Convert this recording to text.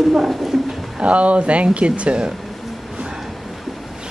Oh, thank you too.